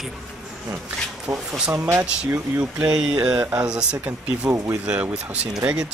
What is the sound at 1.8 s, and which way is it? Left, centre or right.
Speech, right.